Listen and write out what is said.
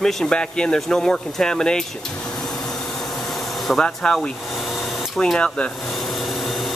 Transmission back in, there's no more contamination. So that's how we clean out the